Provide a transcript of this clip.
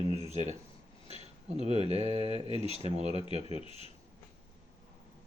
Üzere. Bunu böyle el işlemi olarak yapıyoruz.